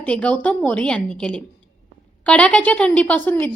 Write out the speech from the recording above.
गौतम मोरे यांनी केले. कडाक्याच्या थंडीपासून.